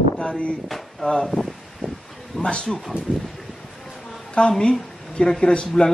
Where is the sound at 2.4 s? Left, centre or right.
Centre.